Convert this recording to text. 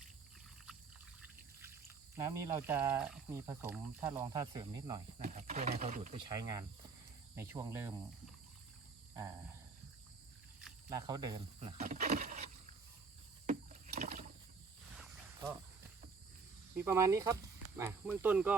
น้ำนี้เราจะมีผสมธาตุรองธาตุเสริมนิดหน่อยนะครับ เพื่อให้เขาดูดไปใช้งาน ในช่วงเริ่ม ลากเขาเดินนะครับ ก็ มีประมาณนี้ครับเบื้องต้นก็